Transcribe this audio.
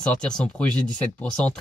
Sortir son projet 17%